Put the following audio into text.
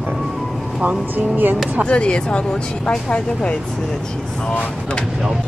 黄金腌菜，这里也超多起，掰开就可以吃的起司。好啊，这种调。